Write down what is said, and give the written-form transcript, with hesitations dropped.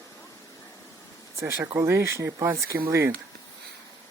Це ще колишній панський млин.